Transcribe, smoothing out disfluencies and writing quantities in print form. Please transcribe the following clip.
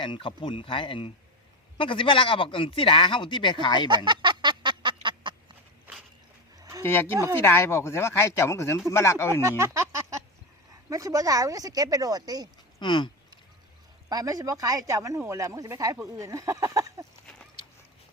อันข้าวปุ้นขายอัน มันก็สิมาลักเอาบักอันสีดาเฮาที่ไปขายบัดนี้ จะอยากกินบักสีดาบ่ก็สิมาขายเจ้ามันก็สิมาลักเอาอันนี้ มันสิบ่ได้มันสิเก็บไปโดดติ อืม ไปมันสิบ่ขายให้เจ้ามันหูแหละมันสิไปขายผู้อื่น